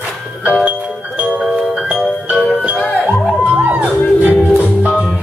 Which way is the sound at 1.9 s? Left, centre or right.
Right.